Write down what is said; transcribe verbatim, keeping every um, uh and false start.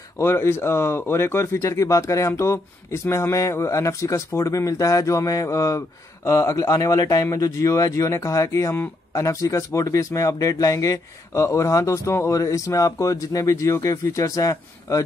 और इस और एक और फीचर की बात करें हम तो इसमें हमें N F C का सपोर्ट भी मिलता है, जो हमें अगले आने वाले टाइम में जो जियो है, जियो ने कहा है कि हम N F C का सपोर्ट भी इसमें अपडेट लाएंगे। और हाँ दोस्तों, और इसमें आपको जितने भी जियो के फीचर्स हैं।